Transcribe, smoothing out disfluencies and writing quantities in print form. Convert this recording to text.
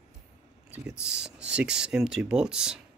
So you get 6 M3 bolts.